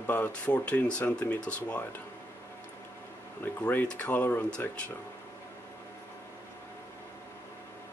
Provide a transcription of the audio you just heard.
About 14 centimeters wide, and a great color and texture.